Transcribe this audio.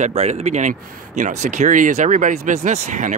Said right at the beginning, you know, security is everybody's business and